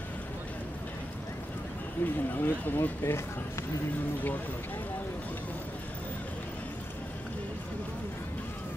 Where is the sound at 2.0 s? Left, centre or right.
Left.